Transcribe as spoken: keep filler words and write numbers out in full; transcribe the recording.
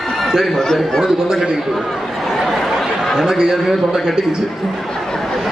சரிம்மா, சரி, உனக்கு தொண்டை கட்டிக்கிட்டு, எனக்கு ஏற்கனவே தொண்டை கட்டிக்கிச்சு.